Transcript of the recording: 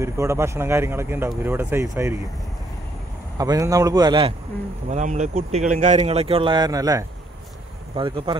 ഇവർക്ക് ഇവിടെ ഭക്ഷണം കാര്യങ്ങളൊക്കെ ഉണ്ടാവും, ഇവരിവിടെ സേഫ് ആയിരിക്കും. അപ്പം നമ്മൾ പോകാം അല്ലേ? അപ്പോൾ നമ്മൾ കുട്ടികളും കാര്യങ്ങളൊക്കെ ഉള്ള കാരണം അല്ലേ, അപ്പോൾ അതൊക്കെ.